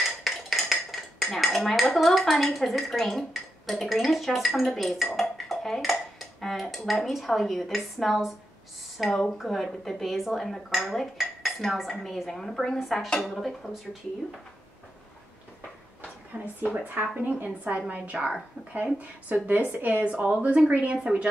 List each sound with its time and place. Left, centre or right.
0.0 s dishes: centre
5.5 s speech: centre
12.7 s speech: centre
16.3 s a woman's voice: right
19.3 s a woman's voice: right